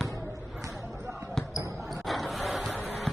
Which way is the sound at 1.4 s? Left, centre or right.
Centre.